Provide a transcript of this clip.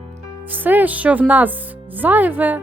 Все, що в нас зайве,